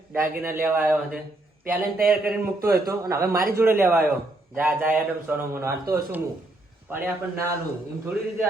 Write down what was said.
દાગીના લેવા આવ્યો હતો. પહેલા તૈયાર કરીને મૂકતો હતો અને હવે મારી જોડે લેવા આવ્યો. જા જા એડમ સોનો મોનો હાલતો હશું હું, પણ એ આપણને ના હાલું એમ થોડી રીતે.